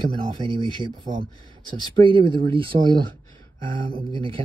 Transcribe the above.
Coming off any way, shape or form. So I've sprayed it with the release oil. I'm going to kind